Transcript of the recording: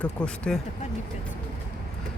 Коштує? Така 2500.